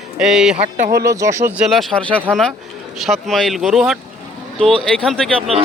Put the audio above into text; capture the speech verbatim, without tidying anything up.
এই হাটটা হলো যশোর জেলা, শার্শা থানা, সাত মাইল গরুহাট। তো এইখান থেকে আপনারা।